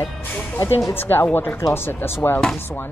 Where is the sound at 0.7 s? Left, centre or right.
Left.